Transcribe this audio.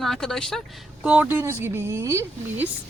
Arkadaşlar, gördüğünüz gibi biz.